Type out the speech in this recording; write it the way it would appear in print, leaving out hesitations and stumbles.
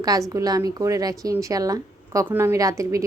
কাজগুলো আমি করে রাখি ইনশাল্লাহ। কখনো আমি রাতের ভিডিও।